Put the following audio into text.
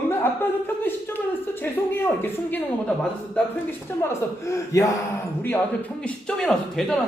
엄마, 아빠는 평균 10점 맞았어. 죄송해요. 이렇게 숨기는 것보다 맞았어. 나 평균 10점 맞았어. 야, 우리 아들 평균 10점이 나왔어. 대단한.